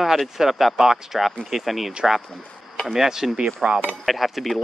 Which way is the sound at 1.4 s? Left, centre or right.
Centre.